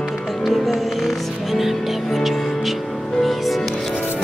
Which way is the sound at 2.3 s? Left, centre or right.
Centre.